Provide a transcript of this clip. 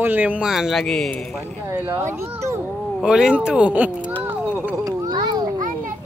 Hole in one lagi. Pandai lah. Hole in two.